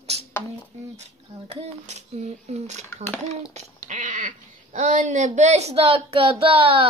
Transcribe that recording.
Kalkın. Kalkın. Anne 5 dakikada.